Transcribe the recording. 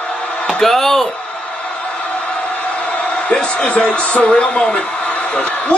Go! This is a surreal moment.